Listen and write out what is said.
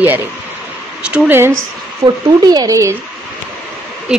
Array. Students, for 2D arrays, it